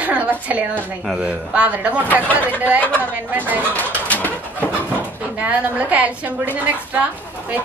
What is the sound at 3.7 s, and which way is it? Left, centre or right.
Bird, left.